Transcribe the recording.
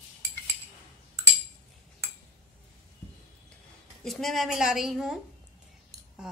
इसमें मैं मिला रही हूँ।